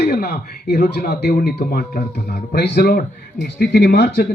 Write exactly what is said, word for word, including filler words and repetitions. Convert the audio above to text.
ఉన్నా ఈ రోజు నా దేవుడు నీతో మాట్లాడుతున్నాడు. Praise Lord. నీ స్థితిని మార్చగ.